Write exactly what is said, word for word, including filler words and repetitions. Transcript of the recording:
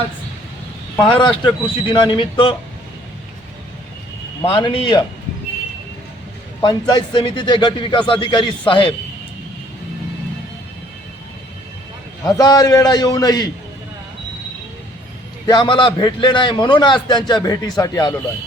आज महाराष्ट्र कृषी दिनानिमित्त माननीय पंचायत समितीचे गट विकास अधिकारी साहेब हजार वेळा येऊनही ते आम्हाला भेटले नाही, म्हणून आज त्यांच्या भेटीसाठी आलेलो आहे.